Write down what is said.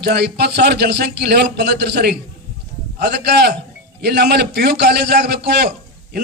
20,000 ಜನಸಂಖ್ಯೆ level ಬಂದೈತ್ರಿ sir ಈಗ. ಅದಕ್ಕೆ ಇಲ್ಲಿ ನಮ್ಮಲ್ಲಿ PU college ಆಗಬೇಕು.